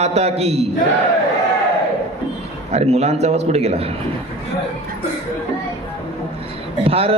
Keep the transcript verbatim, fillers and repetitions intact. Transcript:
माता की. अरे, मुलांचा आवाज कुठे गेला? भारत.